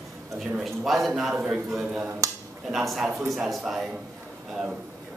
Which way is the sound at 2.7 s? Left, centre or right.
Centre.